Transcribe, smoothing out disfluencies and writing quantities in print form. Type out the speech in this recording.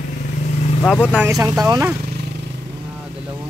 Umabot ng isang taon na. Mga dalawang